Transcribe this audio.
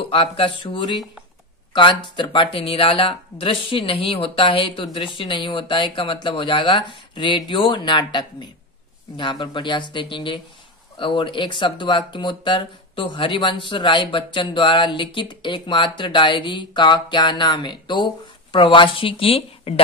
आपका सूर्यकांत त्रिपाठी निराला। दृश्य नहीं होता है, तो दृश्य नहीं होता है का मतलब हो जाएगा रेडियो नाटक में। यहाँ पर बढ़िया से देखेंगे। और एक शब्द वाक्य में उत्तर, तो हरिवंश राय बच्चन द्वारा लिखित एकमात्र डायरी का क्या नाम है? तो प्रवासी की।